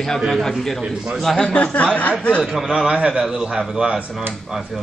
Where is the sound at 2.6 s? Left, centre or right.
Centre.